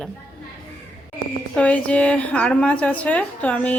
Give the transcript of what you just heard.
তো এই যে আর মাছ আছে, তো আমি